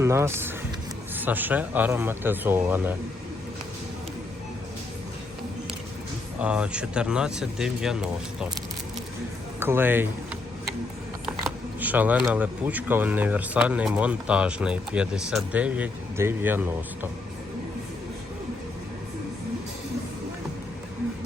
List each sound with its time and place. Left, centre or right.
0.0 s speech: centre
6.4 s speech: centre
9.6 s speech: centre
11.4 s speech: centre